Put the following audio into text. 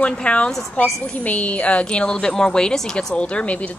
Pounds. It's possible he may gain a little bit more weight as he gets older, maybe to